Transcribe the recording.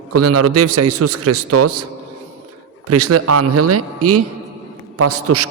Коли народився Ісус Христос, прийшли ангели і пастушки.